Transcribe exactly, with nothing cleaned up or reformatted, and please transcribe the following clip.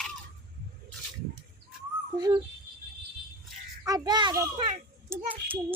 Ada ada.